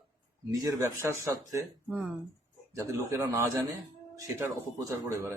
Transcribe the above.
নিজের ব্যবসার স্বার্থে যাতে লোকেরা না জানে সেটার অপপ্রচার করে বেড়ায়।